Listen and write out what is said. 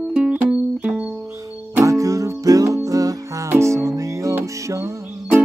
I could have built a house on the ocean.